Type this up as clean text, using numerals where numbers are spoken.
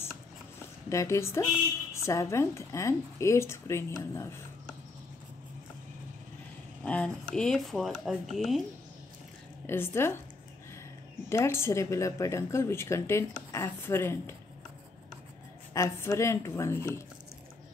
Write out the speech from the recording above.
That is the 7th and 8th cranial nerve. And A for again is the that cerebellar peduncle which contain afferent only.